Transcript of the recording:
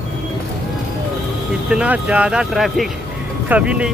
इतना ज़्यादा ट्रैफिक कभी नहीं।